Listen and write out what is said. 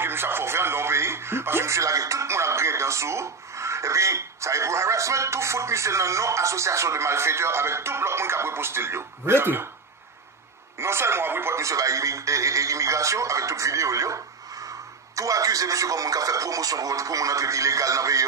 Ke misye ap fè w fè anndan yon peyi, paske misye lage tout moun ap griyen dan sou ou, epi sa e pou harassment, tou fout misye nan non association de malfaiteurs avèk tout lòt moun k ap reposte l yo. Rete. Non sèlman w ap report misye bay imigrasyon avèk tout videyo l yo, tou akize misye kòm moun k ap fè pwomosyon pou moun antre ilegal nan peyi.